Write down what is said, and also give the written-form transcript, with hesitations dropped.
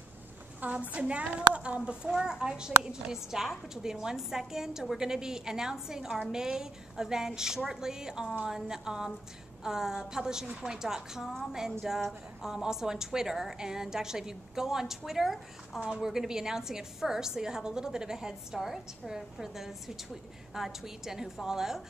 So now, before I actually introduce Jack, which will be in 1 second, we're going to be announcing our May event shortly on publishingpoint.com and also on Twitter. And actually, if you go on Twitter, we're going to be announcing it first, so you'll have a little bit of a head start for those who tweet and who follow.